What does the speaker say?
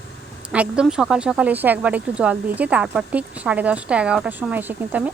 একদম সকাল সকাল এসে একবার একটু জল দিয়েছি, তারপর ঠিক 10:30 11টার সময় এসে কিন্তু আমি